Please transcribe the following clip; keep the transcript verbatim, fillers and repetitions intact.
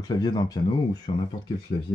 Clavier d'un piano ou sur n'importe quel clavier.